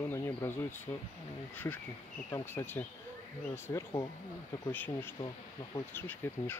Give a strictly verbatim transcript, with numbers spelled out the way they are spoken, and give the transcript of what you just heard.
На ней образуются шишки. Вот там, кстати, сверху такое ощущение, что находятся шишки, это не шишки.